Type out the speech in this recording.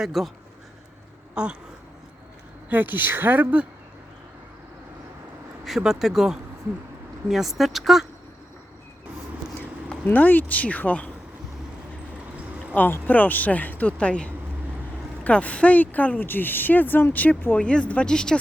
Tego. O, jakiś herb. Chyba tego miasteczka. No i cicho. O, proszę, tutaj kafejka, ludzie siedzą, ciepło jest, 20.